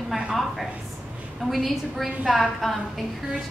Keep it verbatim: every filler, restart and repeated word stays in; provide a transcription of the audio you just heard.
In my office. And we need to bring back, um, encourage.